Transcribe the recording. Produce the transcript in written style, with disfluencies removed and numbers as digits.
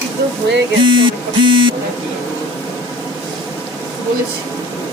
সিদ্ধ হয়ে গেছে বলেছি।